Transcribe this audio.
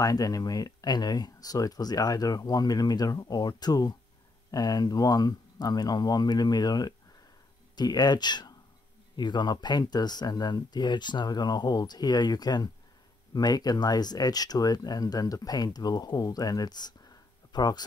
Find any, so it was either 1 millimeter or 2, and 1, I mean on 1 millimeter the edge, you're gonna paint this and then the edge never gonna hold. Here you can make a nice edge to it and then the paint will hold, and it's approximately.